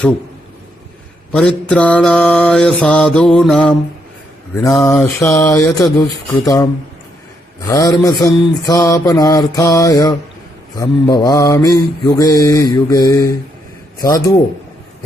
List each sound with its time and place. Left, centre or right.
1.3 s mantra: centre
7.7 s mantra: centre